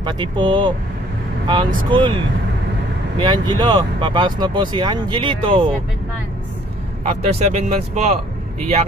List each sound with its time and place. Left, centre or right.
0.0 s speech: centre
1.9 s speech: centre
7.1 s speech: right